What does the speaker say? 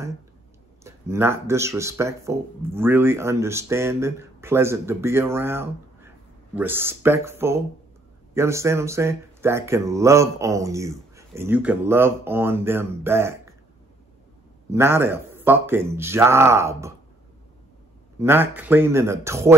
Not disrespectful, really understanding, pleasant to be around, respectful. You understand what I'm saying? That can love on you and you can love on them back. Not a fucking job. Not cleaning a toilet.